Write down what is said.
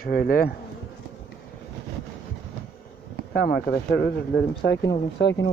Şöyle. Tamam arkadaşlar, özür dilerim. Sakin olun, sakin olun.